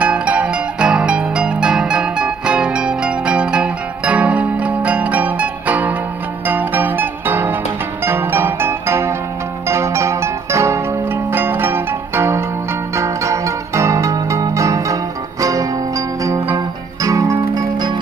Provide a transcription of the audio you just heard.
(no speech)